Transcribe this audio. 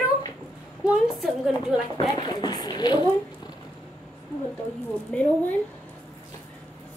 One, so I'm gonna do it like that because it's a little one. I'm gonna throw you a middle one.